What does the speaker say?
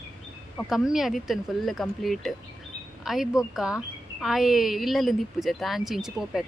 ಅವು ಕಮ್ಮಿ ಆದಿತ್ತನು full complete. ಐಬೊಕ್ಕ ಆಯೆ ಇಲ್ಲಲ್ಲಿ ಇಪ್ಪುಜತ ಅಂಚಿ ಇಂಚಿ ಪೋಪೆತ.